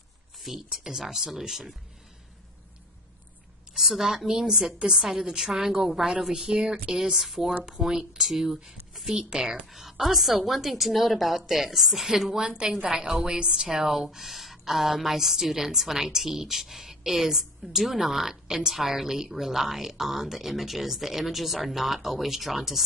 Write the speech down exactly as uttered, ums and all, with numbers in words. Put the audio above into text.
Feet is our solution. So that means that this side of the triangle right over here is four point two feet there. Also, one thing to note about this, and one thing that I always tell uh, my students when I teach, is do not entirely rely on the images. The images are not always drawn to